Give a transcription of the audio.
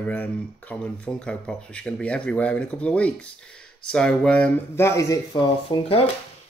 common Funko Pops, which are going to be everywhere in a couple of weeks. So that is it for Funko.